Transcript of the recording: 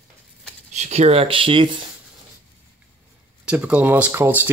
Secure-Ex sheath, typical of most Cold Steel.